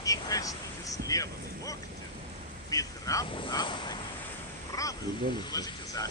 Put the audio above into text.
И коснитесь левым локтем бедра правой ноги. Правую руку положите за.